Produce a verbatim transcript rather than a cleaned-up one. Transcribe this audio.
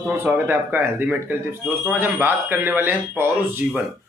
दोस्तों, स्वागत है आपका healthy medical tips. दोस्तों आज हम बात करने वाले हैं पौरुष जीवन।